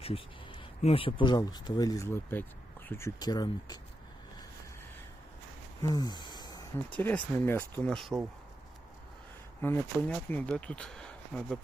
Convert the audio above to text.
Щось. Ну все, пожалуйста, вылезло опять кусочек керамики. Интересное место нашел. Но непонятно, де тут надо.